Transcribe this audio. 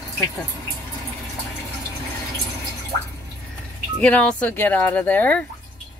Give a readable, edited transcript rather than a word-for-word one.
You can also get out of there.